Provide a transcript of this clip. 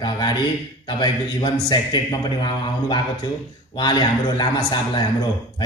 अगाडि तपाईँको इभन सेक्रेटमा पनि उहाँ आउनु भएको थियो। उहाँले हाम्रो लामा साहबलाई हाम्रो।